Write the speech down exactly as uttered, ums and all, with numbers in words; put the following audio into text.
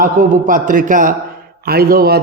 యాకోబు పత్రిక ఐదవ.